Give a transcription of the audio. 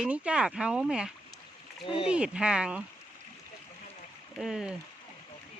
นี่จากเฮาแม่ มันดีดหาง เออ